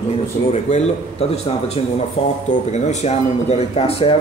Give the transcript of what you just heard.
Il colore è quello. Tanto ci stiamo facendo una foto perché noi siamo in modalità.